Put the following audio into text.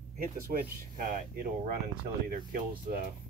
Hit the switch, it'll run until it either kills the